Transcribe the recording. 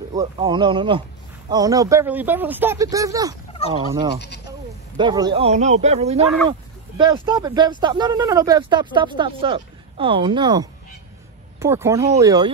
Look, oh no, no, no. Oh no, Beverly, Beverly, stop it, Bev, no. Oh no. Beverly, oh no, Beverly, no, no, no. Bev, stop it, Bev, stop. No, no, no, no, no, Bev, stop, stop, stop, stop. Oh no. Poor Cornholio, are you